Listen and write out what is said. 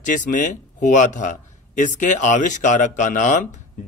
में हुआ था। इसके आविष्कारक का नाम।